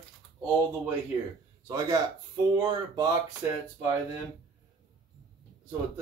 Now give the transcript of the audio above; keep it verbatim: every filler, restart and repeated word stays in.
all the way here. So I got four box sets by them. So.